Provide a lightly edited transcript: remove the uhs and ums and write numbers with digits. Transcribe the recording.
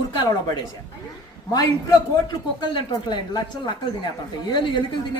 మురికాలలో పడేశారు. మా ఇంట్లో కోట్లు కుక్కలు తింటుంటాయండి, లక్షలు లక్కలు తినేస్తుంటాయి, ఏలు ఎలుకలు తినే.